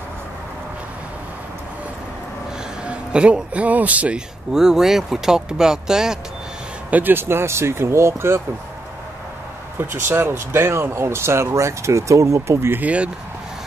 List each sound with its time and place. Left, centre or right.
2.8 s a man's voice: centre
4.6 s speech: centre
6.9 s speech: right
9.8 s speech: right
12.8 s speech: centre